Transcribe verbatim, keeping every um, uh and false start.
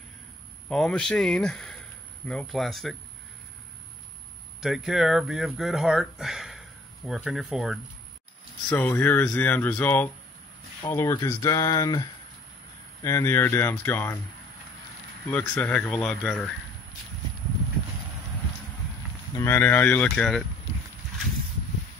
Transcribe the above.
All machine, no plastic. Take care, be of good heart, work on your Ford. So here is the end result. All the work is done and the air dam's gone. Looks a heck of a lot better, no matter how you look at it.